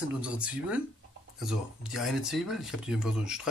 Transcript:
Sind unsere Zwiebeln. Also die eine Zwiebel, ich habe die einfach so in Streifen.